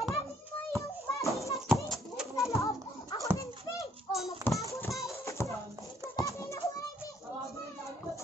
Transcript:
Hanapin mo yung bagay na pink sa loob. Ako din pink. O, magtago tayo sa bagay na kulay pink.